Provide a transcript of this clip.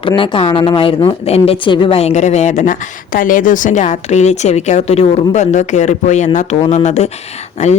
ഡോക്ടറിനെ കാണണമായിരുന്നു. എൻ്റെ ചെവി ഭയങ്കര വേദന. തലേ ദിവസം രാത്രിയിൽ ചെവിക്കകത്തൊരു ഉറുമ്പ് എന്തോ കയറിപ്പോയി എന്നാണ് തോന്നുന്നത്. നല്ല.